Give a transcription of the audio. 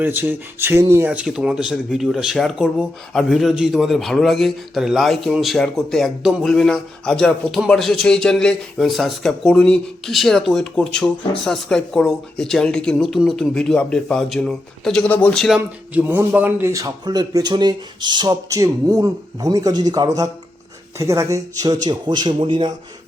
পেরেছে সে নিয়ে আজকে তোমাদের সাথে ভিডিওটা শেয়ার করব। আর ভিডিওটা যদি তোমাদের ভালো লাগে তাহলে লাইক এবং শেয়ার করতে একদম ভুলবে না। আর যারা প্রথমবার এসেছো এই চ্যানেলে এবং সাবস্ক্রাইব করোনি, কিসের এত ওয়েট করছো? সাবস্ক্রাইব করো এই চ্যানেলটিকে নতুন নতুন ভিডিও আপডেট পাওয়ার জন্য। তা যে কথা বলছিলাম যে মোহনবাগানের এই সাফল্যের পেছনে সবচেয়ে মূল ভূমিকা যদি কারো থেকে থাকে সে হচ্ছে হোসে মলিনা।